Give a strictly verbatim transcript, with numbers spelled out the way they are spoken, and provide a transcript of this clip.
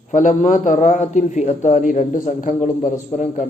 ഫലമ്മ തറാഅത്തിൽ ഫിഅത്താനി, രണ്ട് സംഘങ്ങളും പരസ്പരം.